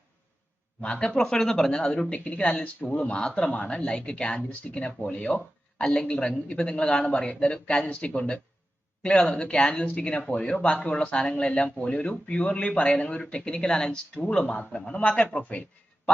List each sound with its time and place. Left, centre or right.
0.8 s speech: centre
9.0 s speech: centre
14.4 s a man's voice: left